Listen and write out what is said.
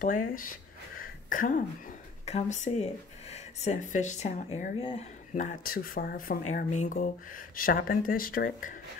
Splash. Come see it. It's in Fishtown area, not too far from Aramingo Shopping District.